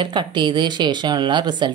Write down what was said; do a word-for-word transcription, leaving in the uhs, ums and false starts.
Cut ചെയ്ത ശേഷമുള്ള result.